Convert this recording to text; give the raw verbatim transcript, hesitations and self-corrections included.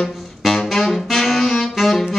(no speech)